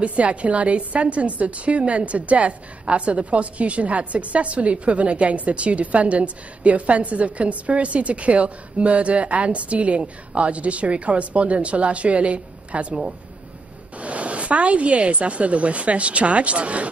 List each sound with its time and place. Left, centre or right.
0.0 s a woman's voice: right